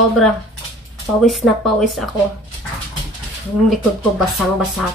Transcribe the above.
Sobra. Pawis na pawis ako. Yung likod ko basang-basa.